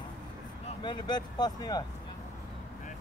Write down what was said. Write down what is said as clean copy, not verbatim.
Men bättre passningar.